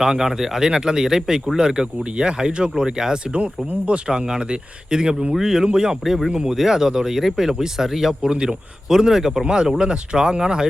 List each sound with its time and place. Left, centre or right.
0.0 s speech: centre